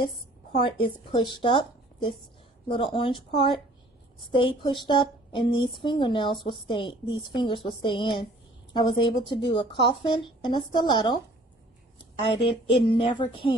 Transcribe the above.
This part is pushed up. This little orange part stay pushed up, and these fingernails will stay, these fingers will stay in. I was able to do a coffin and a stiletto. It never came.